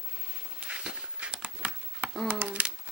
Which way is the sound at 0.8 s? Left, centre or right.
Centre.